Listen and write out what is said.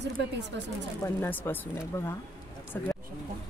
रुपये पीस पासून चालू. 50 पासून आहे बघा सगळं. शकता.